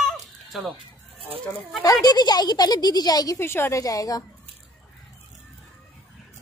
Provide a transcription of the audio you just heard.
चलो चलो, पहले दीदी जाएगी, पहले दीदी जाएगी, फिर शौर्य जाएगा।